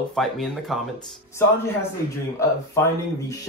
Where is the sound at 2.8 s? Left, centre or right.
Centre.